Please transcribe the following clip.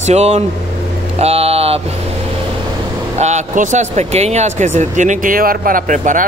Cosas pequeñas que se tienen que llevar para preparar.